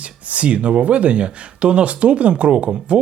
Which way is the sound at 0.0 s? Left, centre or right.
Right.